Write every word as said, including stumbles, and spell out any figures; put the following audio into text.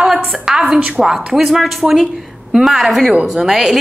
Galaxy A vinte e quatro, um smartphone maravilhoso, né? Ele